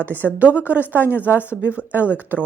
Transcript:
До використання засобів електронної.